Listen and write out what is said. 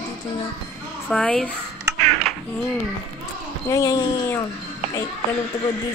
Dito na. 5. Yan, yan, yan, yan. Ay, kaluto ko.